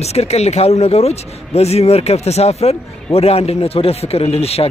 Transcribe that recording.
ምስቅልቅል ካሉ ነገሮች በዚህ መርከብ ተሳፍረን ወደ አንድነት፣ ወደ ፍቅር እንድንሻገር።